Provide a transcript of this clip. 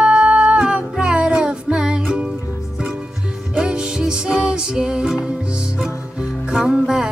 Pride of mine. If she says yes, come back.